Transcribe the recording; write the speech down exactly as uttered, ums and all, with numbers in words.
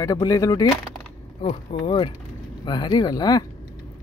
ଏଇଟା ବୁଲେଇଦେଲୁ ଟିକେ। ଓହୋ, ବାହାରିଗଲା।